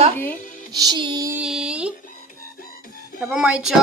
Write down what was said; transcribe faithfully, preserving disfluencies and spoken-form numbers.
Și avem aici.